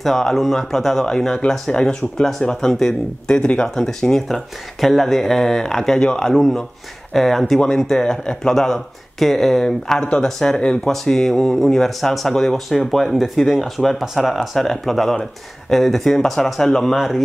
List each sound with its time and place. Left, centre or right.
0.0 s speech: centre
3.3 s speech: centre
9.9 s speech: left
10.2 s speech: centre